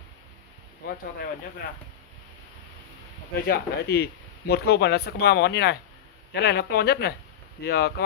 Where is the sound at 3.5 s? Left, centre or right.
Left.